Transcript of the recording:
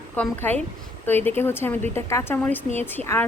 কম খাই। তো এদিকে হচ্ছে আমি দুইটা কাঁচামরিচ নিয়েছি আর।